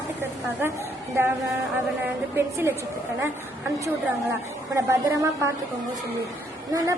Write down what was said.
பார்த்துக்கிறதுக்காக இந்த அவனை வந்து பென்சில் வச்சுட்டு இருக்கான அனுப்பிச்சி விட்றாங்களா, இவனை பத்திரமா பார்த்துக்கோங்க சொல்லி. இன்னும் என்ன.